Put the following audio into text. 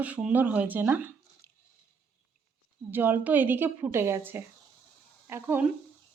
সুন্দর হয়েছে না? জল তো এদিকে ফুটে গেছে। এখন।